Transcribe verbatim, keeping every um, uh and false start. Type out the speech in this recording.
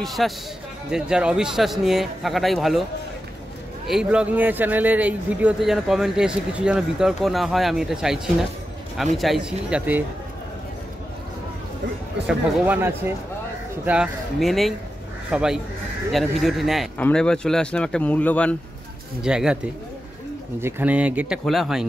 বিশ্বাস, যে যার অবিশ্বাস নিয়ে থাকাটাই ভালো। এই ব্লগিংয়ের চ্যানেলের এই ভিডিওতে যেন কমেন্টে এসে কিছু যেন বিতর্ক না হয়, আমি এটা চাইছি না। আমি চাইছি যাতে একটা ভগবান আছে সেটা মেনেই সবাই যেন ভিডিওটি নেয়। আমরা এবার চলে আসলাম একটা মূল্যবান জায়গাতে, যেখানে গেটটা খোলা হয়নি।